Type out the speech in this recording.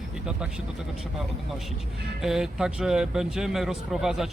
I to tak się do tego trzeba odnosić. Także będziemy rozprowadzać.